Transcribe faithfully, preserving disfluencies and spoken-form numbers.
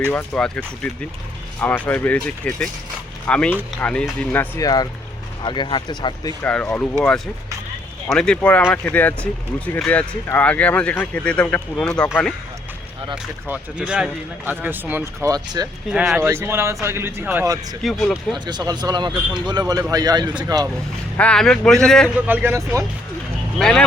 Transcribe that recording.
রবিবার, তো আজকে ছুটির দিন, আমরা সবাই বেরিয়েছি খেতে। আমি, আনিস, দিন্নাসি আর আগে হাঁটছে সাত্বিক আর অরূপও আছে। অনেকদিন পরে আমরা খেতে যাচ্ছি, লুচি খেতে যাচ্ছি। আর আগে আমরা যেখানে খেতে যেতাম একটা পুরোনো দোকানে। আর আজকে খাওয়াচ্ছে হচ্ছে সুমন। আজকে সুমন খাওয়াচ্ছে। হ্যাঁ, আজকে সুমন আমাদের সবাইকে লুচি খাওয়াচ্ছে। কি উপলক্ষে? আজকে সকাল সকাল আমাকে ফোন করলে, বলে ভাই আয় লুচি খাওয়াবো। হ্যাঁ, আমি বলেছি যে কালকে না সুমন। मैंने।